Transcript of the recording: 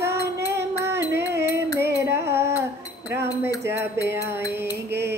मन मेरा राम जब आएंगे।